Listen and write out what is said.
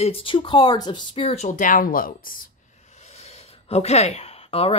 two cards of spiritual downloads. Okay. All right.